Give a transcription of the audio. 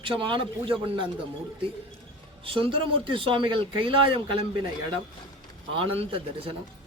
லட்சமான பூஜை பண்ண அந்த மூர்த்தி சுந்தரமூர்த்தி சுவாமிகள் கைலாயம் கிளம்பின இடம் ஆனந்த தரிசனம்.